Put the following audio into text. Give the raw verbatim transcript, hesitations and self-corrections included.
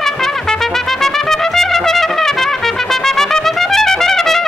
(no speech)